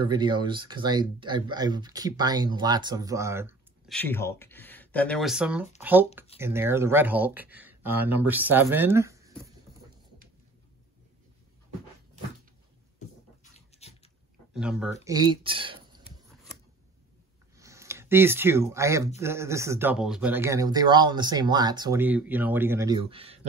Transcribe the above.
Videos, because I keep buying lots of She-Hulk. Then there was some Hulk in there, the Red Hulk, number 7. Number 8. These two, I have, this is doubles, but again, they were all in the same lot. So what are you going to do?